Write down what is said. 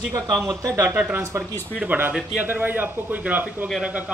का काम होता है डाटा ट्रांसफर की स्पीड बढ़ा देती है, अदरवाइज आपको कोई ग्राफिक वगैरह का काम।